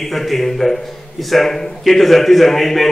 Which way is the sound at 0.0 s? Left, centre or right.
Centre.